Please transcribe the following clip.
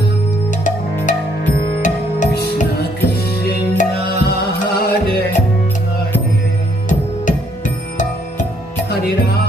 Krishna Krishna, Hare Hare, Hare Rama.